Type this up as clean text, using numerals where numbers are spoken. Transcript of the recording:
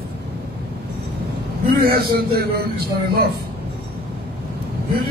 Building health center alone is not enough. Building